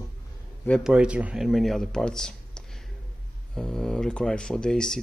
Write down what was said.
evaporator and many other parts required for the AC.